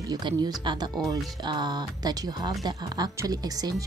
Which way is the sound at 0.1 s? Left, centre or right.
Centre.